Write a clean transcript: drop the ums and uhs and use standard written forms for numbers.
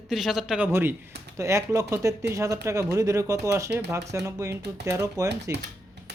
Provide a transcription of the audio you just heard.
33,000 টাকা ভরি। তো 1,33,000 টাকা ভরি ধরে কত আসে? ভাগ 96 ইন্টু 13.6।